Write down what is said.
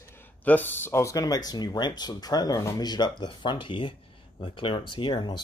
This, I was going to make some new ramps for the trailer, and I measured up the front here, the clearance here, and I was